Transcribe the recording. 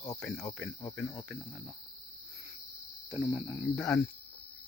Open, open, open, open ang ano. Ito naman ang daan.